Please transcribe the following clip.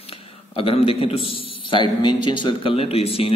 अगर हम देखें तो side main chain select कर लें तो ये सीन।